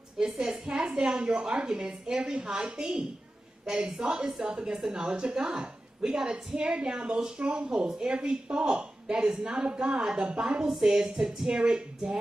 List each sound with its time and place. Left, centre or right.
0.3 s a woman's voice: centre
0.7 s a woman's voice: right
2.8 s speech: right
3.6 s a woman's voice: centre
6.2 s a woman's voice: right